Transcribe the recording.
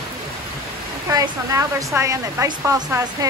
Okay, so now they're saying that baseball-sized